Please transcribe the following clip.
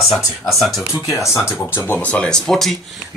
Asante, asante Otuke, asante kwa kutambua masuala ya spoti.